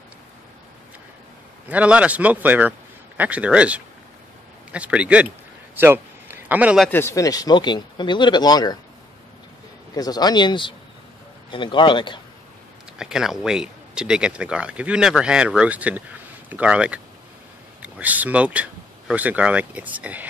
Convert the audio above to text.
Not a lot of smoke flavor. Actually, there is. That's pretty good. So I'm going to let this finish smoking maybe a little bit longer, because those onions and the garlic, I cannot wait to dig into the garlic. If you've never had roasted garlic or smoked roasted garlic, it's